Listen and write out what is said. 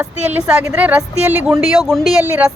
ರಸ್ತೆಯಲ್ಲಿ ಸಾಗಿದ್ರೆ ರಸ್ತೆಯಲ್ಲಿ ಗುಂಡಿಯೋ, ಗುಂಡಿಯಲ್ಲಿ.